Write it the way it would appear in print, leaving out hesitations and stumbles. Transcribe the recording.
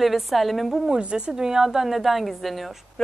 Aleyhi ve sellemin bu mucizesi dünyadan neden gizleniyor?